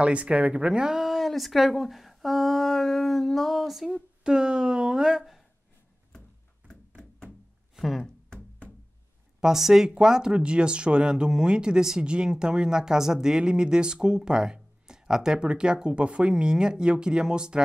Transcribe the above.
Ela escreve aqui pra mim, ah, ela escreve como... Ah, nossa, então, né? Passei 4 dias chorando muito e decidi então ir na casa dele e me desculpar. Até porque a culpa foi minha e eu queria mostrar.